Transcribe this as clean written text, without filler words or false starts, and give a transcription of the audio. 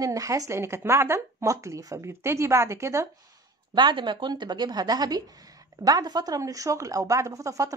النحاس لأن كانت معدن مطلي، فبيبتدي بعد كده بعد ما كنت بجيبها ذهبي، بعد فترة من الشغل أو بعد فترة.